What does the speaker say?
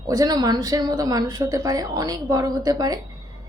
ও যেন মানুষের মতো মানুষ হতে পারে, অনেক বড় হতে পারে।